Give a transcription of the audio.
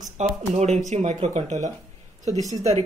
Of NodeMCU microcontroller. So this is the